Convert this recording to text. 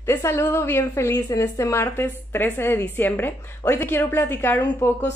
Te saludo bien feliz en este martes 13 de diciembre. Hoy te quiero platicar un poco